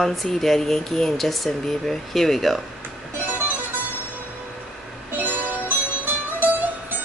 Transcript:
Fonsi, Daddy Yankee, and Justin Bieber. Here we go.